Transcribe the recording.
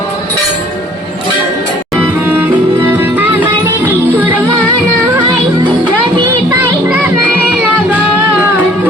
আমার নিঠুর মন হয় যদি পাই তোমার লগন।